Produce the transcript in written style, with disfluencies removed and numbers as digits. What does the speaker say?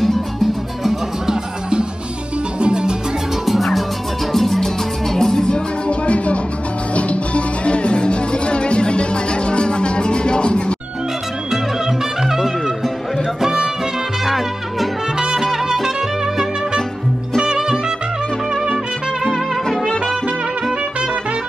Y así se baila, compadrito.